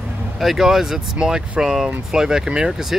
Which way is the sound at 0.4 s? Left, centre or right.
Centre.